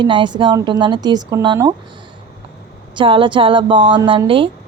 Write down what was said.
నైస్గా ఉంటుందని తీసుకున్నాను. చాలా చాలా బాగుందండి.